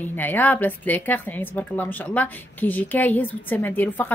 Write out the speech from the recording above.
هنايا بلاصة les cartes، يعني تبارك الله ما شاء الله كيجي كايهز، والثمن ديالو فقط.